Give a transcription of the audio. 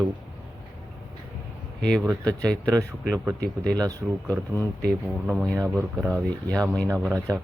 हे व्रत चैत्र शुक्ल प्रतिपदेला सुरू करून ते पूर्ण महिनाभर करावे. ह्या महिनाभराच्या.